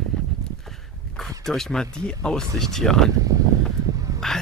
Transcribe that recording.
Guckt euch mal die Aussicht hier an.